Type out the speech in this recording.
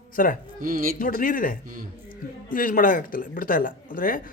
ಸರ. ನೋಡ್ರಿ, ನೀರಿದೆ, ಯೂಸ್ ಮಾಡೋಕ್ಕಾಗ್ತಿಲ್ಲ, ಬಿಡ್ತಾ ಇಲ್ಲ. ಅಂದರೆ.